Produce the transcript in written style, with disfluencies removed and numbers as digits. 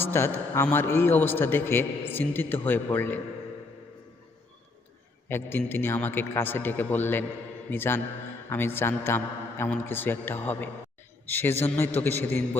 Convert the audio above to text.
ওস্তাদ আমার এই অবস্থা দেখে চিন্তিত হয়ে পড়লেন। একদিন তিনি আমাকে কাছে ডেকে বললেন, মিজান, আমি জানতাম এমন কিছু একটা হবে, সেজন্যই তোকে সেদিন।